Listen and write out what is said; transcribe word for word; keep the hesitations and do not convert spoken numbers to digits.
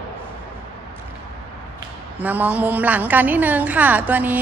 มามองมุมหลังกันนิดนึงค่ะ ตัวนี้